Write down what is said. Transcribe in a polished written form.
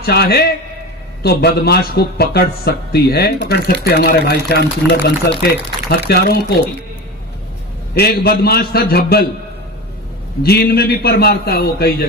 चाहे तो बदमाश को पकड़ सकती है, पकड़ सकते हमारे भाई श्याम सुंदर बंसल के हत्यारों को। एक बदमाश था झब्बल, जींद में भी पर मारता वो कई जगह।